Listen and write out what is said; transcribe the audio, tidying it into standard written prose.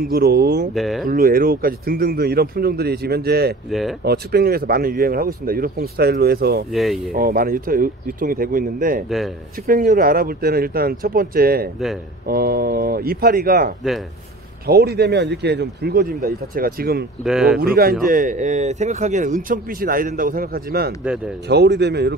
Glow, 네. Blue Arrow까지 등등등 이런 품종들이 지금 현재 네. 측백류에서 많은 유행을 하고 있습니다. 유럽풍 스타일로 해서 예, 예. 많은 유통이 되고 있는데 네. 측백류를 알아볼 때는 일단 첫 번째 네. 이파리가 네. 겨울이 되면 이렇게 좀 붉어집니다. 이 자체가 지금 네, 우리가 그렇군요. 이제 생각하기에는 은청빛이 나야 된다고 생각하지만 네, 네. 겨울이 되면 이렇게.